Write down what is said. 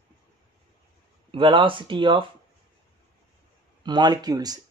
Velocity of molecules.